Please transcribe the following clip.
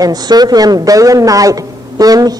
And serve him day and night in